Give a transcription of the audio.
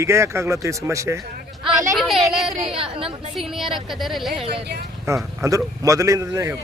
ಈಗ ಯಾಕಾಗ್ಲತ್ತ ಈ ಸಮಸ್ಯೆ? ಅಲ್ಲಿ ಹೇಳ್ಯಾರಿ, ನಮ್ ಸೀನಿಯರ್ ಅಕ್ಕದರೆಲ್ಲ ಹೇಳ್ಯಾರಿ. ಹಾಂ, ಅಂದ್ರೆ ಮೊದಲಿಂದನೇ.